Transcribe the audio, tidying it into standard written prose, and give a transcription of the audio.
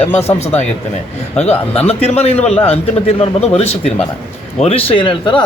ಸಂಸದ ಆಗಿರ್ತೇನೆ. ಹಾಗೂ ನನ್ನ ತೀರ್ಮಾನ ಏನವಲ್ಲ, ಅಂತಿಮ ತೀರ್ಮಾನ ಬಂದು ವರಿಷ್ಠ ತೀರ್ಮಾನ. ವರಿಷ್ಠ ಏನು ಹೇಳ್ತಾರೋ.